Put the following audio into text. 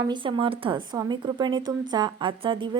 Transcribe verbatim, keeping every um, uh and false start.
स्वामी समर्थ. स्वामी कृपेने तुमचा आजचा दिवस.